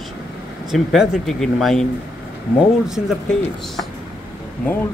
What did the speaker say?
Sympathetic in mind, moles in the face, moles.